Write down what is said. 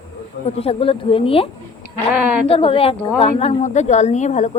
কচু শাকগুলো ধুয়ে নিয়ে সুন্দরভাবে এক গামলার মধ্যে জল নিয়ে ভালো করে।